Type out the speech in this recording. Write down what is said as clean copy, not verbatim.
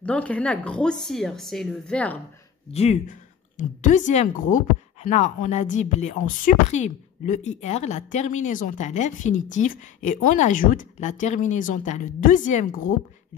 Donc هنا grossir, c'est le verbe du deuxième groupe. هنا on a dit بلي on supprime le IR, la terminaison تاع l'infinitif, et on ajoute la terminaison تاع le deuxième groupe.